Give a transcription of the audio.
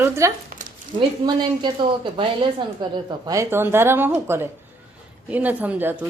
રુદ્રા, મિત મને એમ કહેતો કે ભાઈ લેસન કરે, તો ભાઈ તો અંધારામાં શું કરે એ નથી સમજાતું.